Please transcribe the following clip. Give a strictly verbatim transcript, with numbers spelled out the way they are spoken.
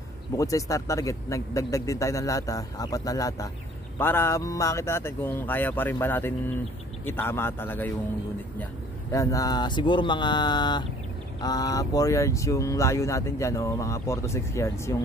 Bukod sa star target, nagdagdag din tayo ng lata, apat na lata, para makita natin kung kaya pa rin ba natin itama talaga yung unit niya. Yan, uh, siguro mga uh, four yards yung layo natin dyan, o mga four to six yards yung